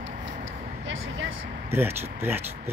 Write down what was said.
Яша, Яша. Прячут, прячут.